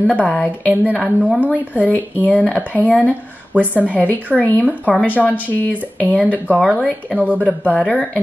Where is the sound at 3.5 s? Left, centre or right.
Centre.